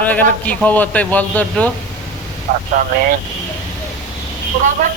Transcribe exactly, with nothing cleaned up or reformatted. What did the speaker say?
এখানে কি খবর তাই বলতো একটু। আচ্ছা মেয়ে।